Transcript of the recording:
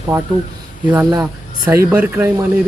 పాటు ఇవాళ cyber crime అనేది.